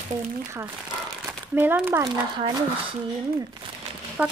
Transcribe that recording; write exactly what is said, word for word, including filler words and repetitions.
เป็นนี่ค่ะ เมลอนบันนะคะหนึ่งชิ้น ฟัก